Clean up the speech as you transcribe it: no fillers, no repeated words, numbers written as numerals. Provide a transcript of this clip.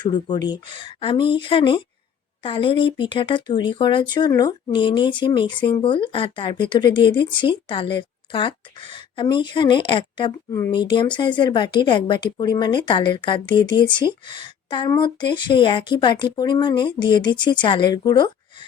শুরু করি। আমি এখানে তালের এই পিঠাটা তৈরি করার জন্য নিয়ে নিয়েছি মিক্সিং বোল, আর তার ভেতরে দিয়ে দিচ্ছি তালের কাত। আমি এখানে একটা মিডিয়াম সাইজের বাটির এক বাটি পরিমাণে তালের কাত দিয়ে দিয়েছি। তার মধ্যে সেই একই বাটি পরিমাণে দিয়ে দিচ্ছি চালের গুঁড়ো।